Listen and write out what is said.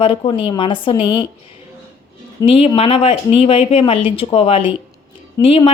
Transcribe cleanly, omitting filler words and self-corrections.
వరకు నీ మనసుని నీ వైపే మళ్ళించుకోవాలి. నీ.